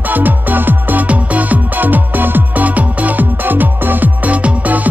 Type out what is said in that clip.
(no speech)